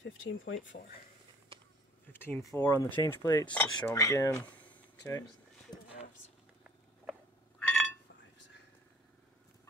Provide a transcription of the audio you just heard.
15.4. 15.4 on the change plates. Just show them again. Okay.